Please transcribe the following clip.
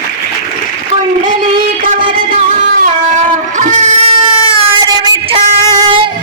Pundalik Varada. Hari Vitthal.